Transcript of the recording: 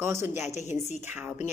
ก็ส่วนใหญ่จะเห็นสีขาวเป็นไง